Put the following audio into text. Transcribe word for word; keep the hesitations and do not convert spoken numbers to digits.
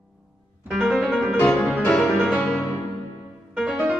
(no speech)